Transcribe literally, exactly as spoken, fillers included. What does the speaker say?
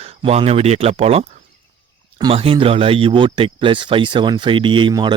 வாங்க வீடியோக்குள்ள போகலாம். மஹேந்திராவில் Yuvo Tech Plus five seven five D I model.